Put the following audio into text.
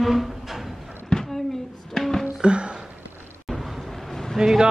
I made stars. There you go.